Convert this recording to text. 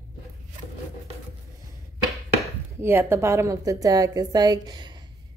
Yeah, at the bottom of the deck, it's like